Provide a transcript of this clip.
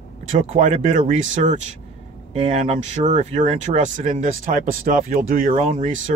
It took quite a bit of research, and I'm sure if you're interested in this type of stuff, you'll do your own research.